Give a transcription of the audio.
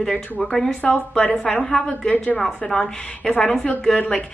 There to work on yourself, but if I don't have a good gym outfit on, if I don't feel good, like